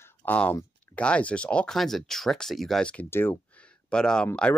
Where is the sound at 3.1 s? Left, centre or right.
Left.